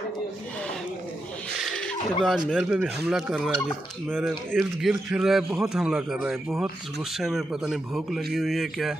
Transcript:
ये तो आज मेरे पे भी हमला कर रहा है जी, मेरे इर्द गिर्द फिर रहा है, बहुत हमला कर रहा है, बहुत गुस्से में, पता नहीं भूख लगी हुई है क्या।